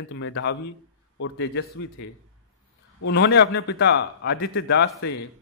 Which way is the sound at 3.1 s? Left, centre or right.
Left.